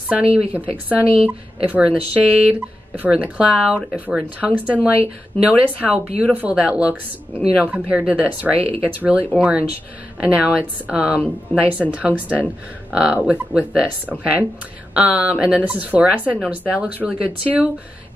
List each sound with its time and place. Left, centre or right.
0.1 s a woman's voice: centre